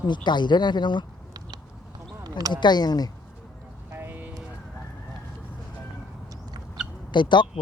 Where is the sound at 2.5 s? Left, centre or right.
Left.